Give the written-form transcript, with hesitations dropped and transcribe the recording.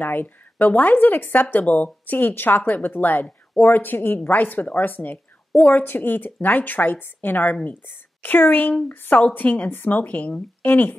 But why is it acceptable to eat chocolate with lead, or to eat rice with arsenic, or to eat nitrites in our meats? Curing, salting, and smoking anything.